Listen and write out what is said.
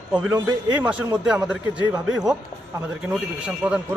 অবিলম্বে এই মাসের মধ্যে আমাদেরকে যেভাবেই হোক আমাদেরকে নোটিফিকেশন প্রদান করুন।